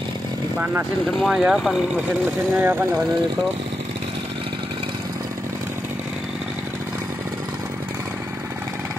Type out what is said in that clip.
Dipanasin semua ya kan mesin-mesinnya ya kan YouTube.